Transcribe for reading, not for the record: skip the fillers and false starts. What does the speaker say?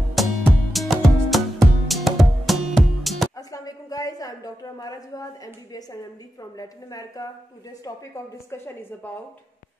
Assalamu alaikum guys, I am Dr. Amara Jawad, MBBS and MD from Latin America. Today's topic of discussion is about